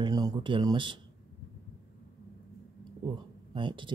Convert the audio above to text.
Nunggu dia lemes. Naik.